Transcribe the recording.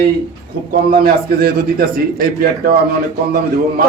এই খুব কম দামে আজকে যেহেতু দিতেছি, এই পেয়ারটাও আমি অনেক কম দামে দেবো।